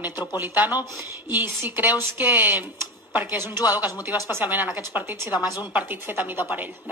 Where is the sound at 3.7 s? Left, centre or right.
Right.